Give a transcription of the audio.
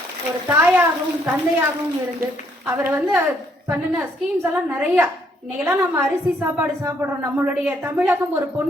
ஒரு தாயாகவும் தந்தையாகவும் இருந்து அவர் வந்து பண்ணின ஸ்கீம்ஸ் எல்லாம் நிறைய. இன்னைக்கெல்லாம் நம்ம அரிசி சாப்பாடு சாப்பிடுறோம். நம்மளுடைய தமிழகம் ஒரு பொன்.